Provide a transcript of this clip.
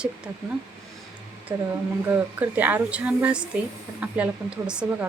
शिकतात ना. तर मग करते. आरू छान भाजते, पण आपल्याला पण थोडंसं बघावं.